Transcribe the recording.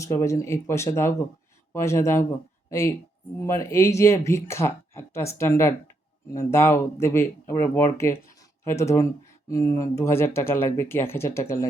করবার জন্য এই পয়সা দাও গো, পয়সা দাও গো, এই মানে এই যে ভিক্ষা একটা স্ট্যান্ডার্ড দাও দেবে। এবারে বরকে হয়তো ধরুন 2000 টাকা লাগবে কি 1000 টাকা লাগবে।